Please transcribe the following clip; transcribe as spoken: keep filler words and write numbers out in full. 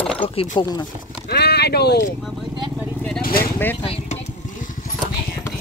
Có kim phun nè. Idol. Bét bét thôi.